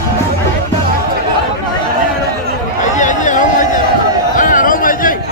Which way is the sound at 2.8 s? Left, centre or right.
Left.